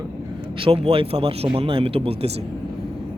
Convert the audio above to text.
সব ওয়াইফ আবার সমান না, আমি তো বলতেছি।